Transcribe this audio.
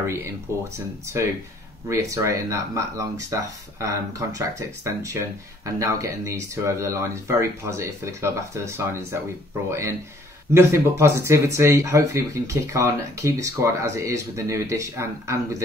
Important too. Reiterating that Matt Longstaff contract extension and now getting these two over the line is very positive for the club after the signings that we've brought in. Nothing but positivity. Hopefully we can kick on, keep the squad as it is with the new addition and with the